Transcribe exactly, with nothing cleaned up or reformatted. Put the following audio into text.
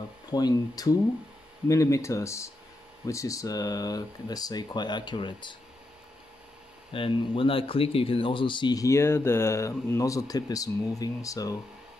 point two millimeters, which is, uh, let's say quite accurate. And when I click, you can also see here the nozzle tip is moving, so.